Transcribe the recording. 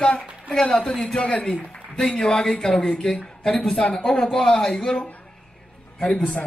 Nĩgetha tũnyite ũgeni thĩinĩ wa gĩikaro gĩkĩ. Karibu sana. Ũgũka haha igũrũ. Karibu sana.